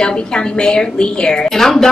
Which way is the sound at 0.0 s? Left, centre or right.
Centre.